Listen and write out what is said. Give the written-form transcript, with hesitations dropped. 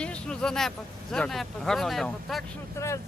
Звісно, занепад, Дякую. занепад, Гарного дня занепад. Так що треба.